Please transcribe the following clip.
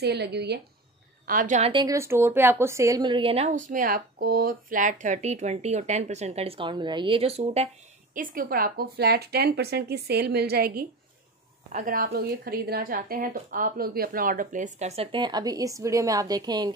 Cell लगी हुई है। आप जानते हैं कि जो स्टोर पे आपको सेल मिल रही है ना, उसमें आपको फ्लैट 30, 20 और 10% का डिस्काउंट मिल रहा है। ये जो सूट है इसके ऊपर आपको फ्लैट 10% की सेल मिल जाएगी। अगर आप लोग ये ख़रीदना चाहते हैं तो आप लोग भी अपना ऑर्डर प्लेस कर सकते हैं। अभी इस वीडियो में आप देखें।